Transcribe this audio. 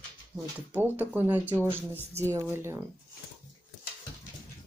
Вот и пол такой надежно сделали.